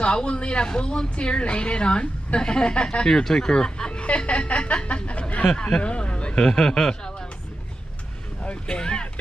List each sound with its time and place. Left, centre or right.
0.0 s speech: left
3.1 s speech: centre
8.5 s speech: left